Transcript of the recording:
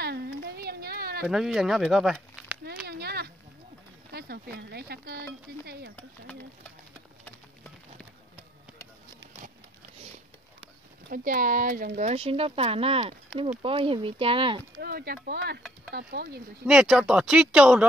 Pais nrog Vij Yees nyob pem koj pais. Ua cas zoo nkawd sib nrauj tas na, nej puas paub yog vim cas na? Nej tso tom 50 nrov.